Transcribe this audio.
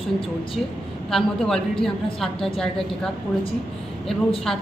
চলছে, তার মধ্যে অলরেডি আমরা 7টা জায়গায় টেক আপ করেছি এবং 7।